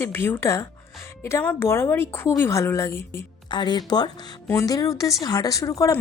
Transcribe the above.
ভিউটা, এটা আমার বরাবরই খুবই ভালো লাগে। আর এরপর মন্দিরের উদ্দেশ্যে হাঁটা শুরু করা।